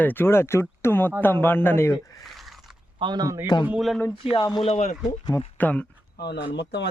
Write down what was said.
చూడ చుట్టూ మొత్తం బండ నీవు. అవునవును, ఇటు మూల నుంచి ఆ మూల వరకు మొత్తం. అవునవును, మొత్తం.